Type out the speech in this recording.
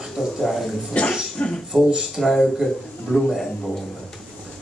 Achtertuin vol struiken, bloemen en bomen.